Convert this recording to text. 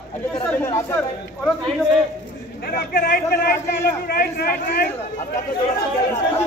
Sir आपके right में, right में, right right right.